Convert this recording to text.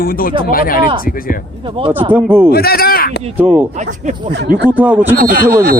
운동을 좀 많이 안 했지, 그지? 아, 집행부 저 6코트하고 7코트 태워주세요.